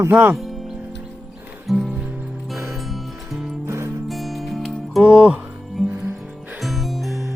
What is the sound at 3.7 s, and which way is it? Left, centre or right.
Music, right.